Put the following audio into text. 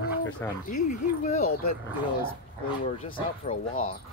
He will, but you know, when we're just out for a walk.